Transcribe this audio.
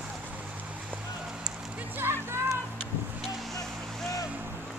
Good job, girls!